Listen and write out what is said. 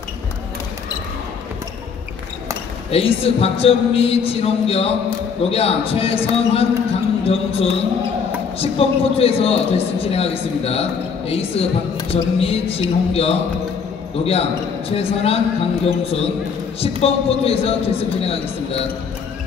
에이스 박전미, 진홍경, 녹양 최선환, 강경순 10번 코트에서 결승 진행하겠습니다. 에이스 박전미, 진홍경, 녹양 최선환, 강경순 10번 코트에서 결승 진행하겠습니다.